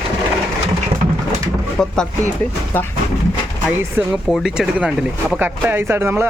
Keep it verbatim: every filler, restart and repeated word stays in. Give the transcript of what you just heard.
ഇപ്പോൾ തട്ടിയിട്ട് ദാ ഐസ് അങ്ങ് പൊടിച്ചെടുക്കുന്നുണ്ടല്ലേ. അപ്പോൾ കട്ട ഐസായിട്ട് നമ്മൾ.